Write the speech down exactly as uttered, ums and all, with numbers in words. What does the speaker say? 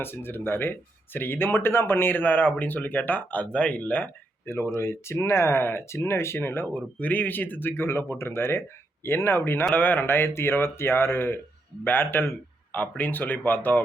செஞ்சுருந்தாரு. சரி, இது மட்டும் தான் பண்ணியிருந்தாரா அப்படின்னு சொல்லி கேட்டால் அதுதான் இல்லை. இதில் ஒரு சின்ன சின்ன விஷயம் இல்லை, ஒரு பெரிய விஷயத்தை தூக்கி உள்ளே போட்டிருந்தாரு. என்ன அப்படின்னா, ரெண்டாயிரத்தி இருபத்தி ஆறு பேட்டல் அப்படின்னு சொல்லி பார்த்தோம்.